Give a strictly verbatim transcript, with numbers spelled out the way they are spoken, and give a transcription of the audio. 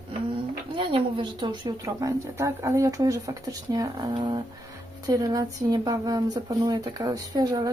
Ja nie mówię, że to już jutro będzie, tak? Ale ja czuję, że faktycznie w tej relacji niebawem zapanuje taka świeża,